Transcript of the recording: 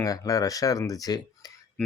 நல்லா ரஷ்ஷாக இருந்துச்சு.